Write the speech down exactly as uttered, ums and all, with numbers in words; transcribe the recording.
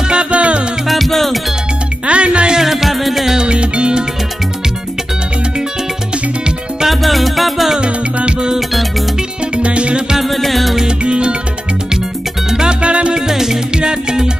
Pabo, pabo, ana yọrọ pabo de wedi. Pabo, pabo, pabo, pabo, na yọrọ pabo de wedi. Mbapara mi bere kirati.